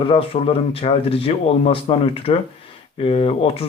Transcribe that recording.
Soruların çeldirici olmasından ötürü 30.